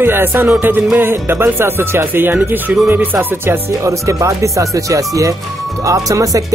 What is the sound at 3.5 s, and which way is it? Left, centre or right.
Speech, right.